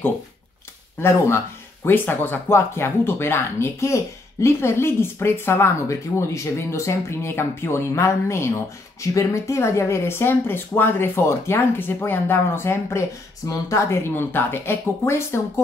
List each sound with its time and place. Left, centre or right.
1.9 s speech: left
13.5 s speech: left